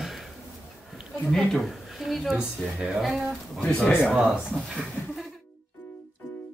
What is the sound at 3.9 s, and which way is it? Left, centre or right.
Speech, left.